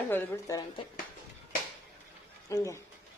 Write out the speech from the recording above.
ಬಿಡ್ತಾರಂತೆ ಹಂಗೆ.